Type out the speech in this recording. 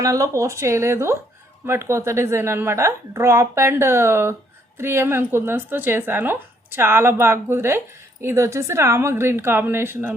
ఛానల్లో పోస్ట్ చేయలేదు, బట్ కొత్త డిజైన్ అనమాట. Drop and 3 mm కుందన్స్తో చేశాను, చాలా బాగా కుదిరాయి. ఇది వచ్చేసి రామ గ్రీన్ కాంబినేషన్.